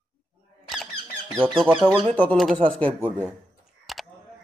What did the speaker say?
যত কথা বলবি তত লোকে সাবস্ক্রাইব করবে।